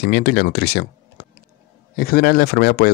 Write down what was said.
Y la nutrición. En general, la enfermedad puede